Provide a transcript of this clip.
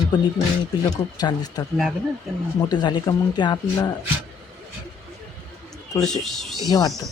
लहानपणी पिल्लं खूप छान दिसतात. लागणार त्यांना. मोठे झाले का मग ते आपल्याला थोडेसे हे वाटतात.